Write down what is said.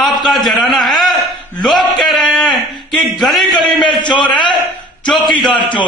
आपका जनाना है। लोग कह रहे हैं कि गली गली में चोर है, चौकीदार चोर।